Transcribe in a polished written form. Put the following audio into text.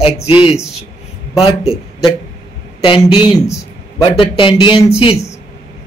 Exists, but the tendencies.